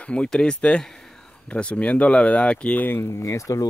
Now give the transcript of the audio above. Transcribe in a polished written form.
Muy triste, resumiendo la verdad, aquí en estos lugares.